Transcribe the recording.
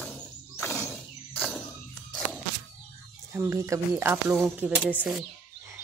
हम भी कभी आप लोगों की वजह से।